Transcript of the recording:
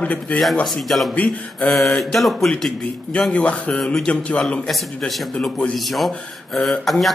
Député, yaa ngi wax ci dialogue bi, dialogue politique bi. Ñoo ngi wax lu jëm ci wàllum statut de chef de l'opposition ak ñàkk.